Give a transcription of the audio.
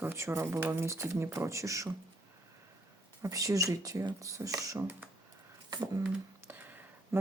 Вчора було в місті Дніпро, чи що? Общежитие, це що?